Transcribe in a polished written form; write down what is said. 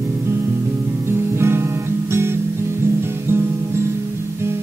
(no speech)